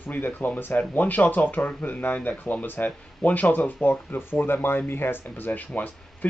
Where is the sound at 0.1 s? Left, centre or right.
Left.